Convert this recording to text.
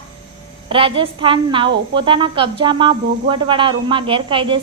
રાજસ્થાનનાઓ પોતાના કબજામાં ભોગવટવાળા રૂમમાં ગેરકાયદેસર.